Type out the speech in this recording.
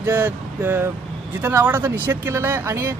जितेंद्र आव्हाडाचा निषेध केलेला आहे आणि.